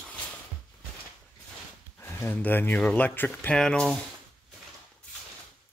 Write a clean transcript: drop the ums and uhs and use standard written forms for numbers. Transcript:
And then your electric panel.